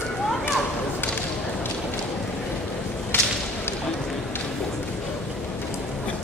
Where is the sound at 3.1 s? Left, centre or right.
Left.